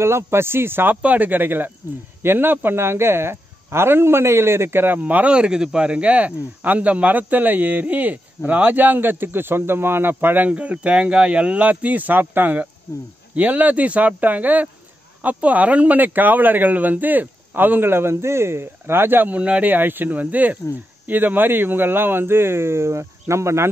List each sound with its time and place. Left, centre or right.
0.0 s speech: right
12.9 s speech: left
13.3 s speech: right